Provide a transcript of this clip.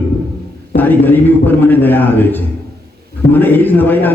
તારી ગરીબી ઉપર મને દયા આવે છે. મને એ જ નવાઈ.